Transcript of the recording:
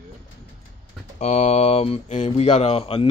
And we got a